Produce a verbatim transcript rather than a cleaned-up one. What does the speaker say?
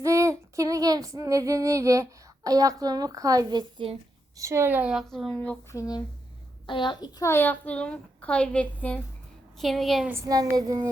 Kemik erimesi nedeniyle ayaklarımı kaybettim. Şöyle ayaklarım yok benim. Ayak, iki ayaklarımı kaybettim. Kemik erimesinden nedeniyle.